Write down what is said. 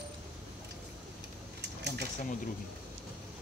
Там так само другий.